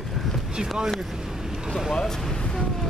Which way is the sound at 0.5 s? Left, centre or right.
Centre.